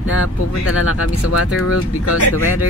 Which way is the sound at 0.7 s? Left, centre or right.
Left.